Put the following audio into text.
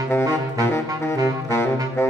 (no speech)